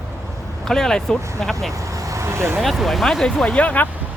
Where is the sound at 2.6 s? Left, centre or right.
Centre.